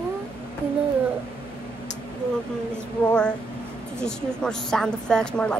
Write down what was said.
You know, his roar. You just use more sound effects, more like.